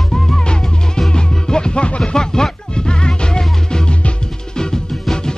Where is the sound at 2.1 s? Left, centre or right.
Centre.